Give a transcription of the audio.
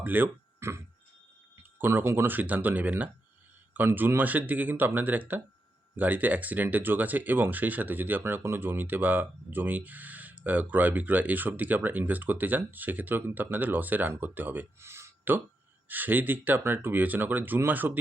ভাবলেও কোনো রকম কোনো সিদ্ধান্ত নেবেন না, কারণ জুন মাসের দিকে কিন্তু আপনাদের একটা গাড়িতে অ্যাক্সিডেন্টের যোগ আছে এবং সেই সাথে যদি আপনারা কোনো জমিতে বা জমি ক্রয় বিক্রয় এইসব দিকে আপনারা ইনভেস্ট করতে যান, সেক্ষেত্রেও কিন্তু আপনাদের লসে রান করতে হবে। তো সেই দিকটা আপনারা একটু বিবেচনা করে জুন মাস অবধি।